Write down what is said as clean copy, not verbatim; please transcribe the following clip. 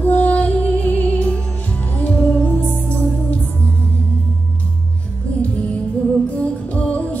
爱无所不在，规定无国可。